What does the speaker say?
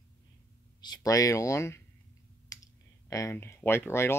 Spray it on and wipe it right off.